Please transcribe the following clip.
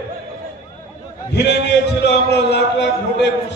ঘিরে নিয়েছিল, আমরা লাখ লাখ ভোটে।